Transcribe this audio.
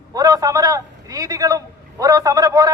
ഓരോ സമര രീതികളും ഓരോ സമര.